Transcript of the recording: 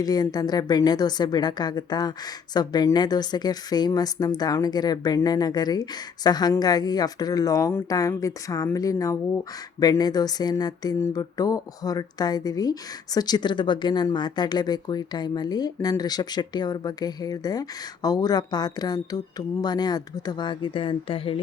ಅಂತಂದರೆ ಬೆಣ್ಣೆ ದೋಸೆ ಬಿಡೋಕ್ಕಾಗುತ್ತಾ? ಸೊ ಬೆಣ್ಣೆ ದೋಸೆಗೆ ಫೇಮಸ್ ನಮ್ಮ ದಾವಣಗೆರೆ ಬೆಣ್ಣೆ ನಗರಿ. ಸೊ ಹಾಗಾಗಿ after a long time with family ನಾವು ಬೆಣ್ಣೆ ದೋಸೆಯನ್ನು ತಿಂದ್ಬಿಟ್ಟು ಹೊರಡ್ತಾ ಇದ್ದೀವಿ. ಸೊ ಚಿತ್ರದ ಬಗ್ಗೆ ನಾನು ಮಾತಾಡಲೇಬೇಕು ಈ ಟೈಮಲ್ಲಿ. ನಾನು ರಿಷಬ್ ಶೆಟ್ಟಿ ಅವ್ರ ಬಗ್ಗೆ ಹೇಳಿದೆ, ಅವರ ಪಾತ್ರ ಅಂತೂ ತುಂಬಾ ಅದ್ಭುತವಾಗಿದೆ ಅಂತ ಹೇಳಿ.